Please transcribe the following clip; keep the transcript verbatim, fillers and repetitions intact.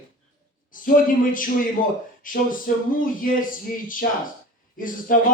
Сьогодні ми чуємо, що всьому є свій час. І зоставати.